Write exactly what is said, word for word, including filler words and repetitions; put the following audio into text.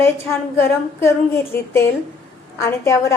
छान गरम करून घेतली तेल आणि त्यावर.